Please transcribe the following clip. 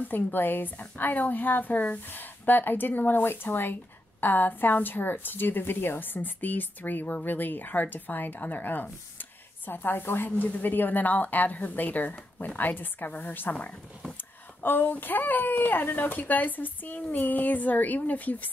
Something Blaze, and I don't have her, but I didn't want to wait till I found her to do the video since these three were really hard to find on their own. So I thought I'd go ahead and do the video, and then I'll add her later when I discover her somewhere. Okay, I don't know if you guys have seen these or even if you've